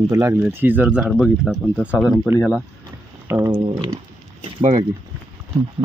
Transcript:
लागले आहेत. ही जर झाड बघितलं आपण तर साधारणपणे ह्याला बघा की.